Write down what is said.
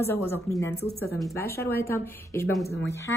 Hazahozok minden cuccot, amit vásároltam, és bemutatom, hogy hány.